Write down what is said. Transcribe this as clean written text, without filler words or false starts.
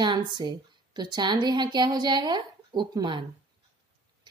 चांद से। तो चांद यहाँ क्या हो जाएगा? उपमान।